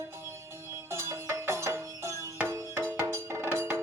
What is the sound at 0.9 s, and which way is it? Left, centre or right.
Music, right.